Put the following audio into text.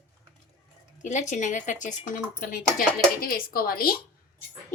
ఇలా చిన్నగా కట్ చేసుకున్న ముక్కలు అయితే జార్లోకి అయితే వేసుకోవాలి.